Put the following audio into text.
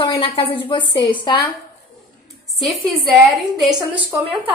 Aí na casa de vocês, tá? Se fizerem, deixa nos comentários.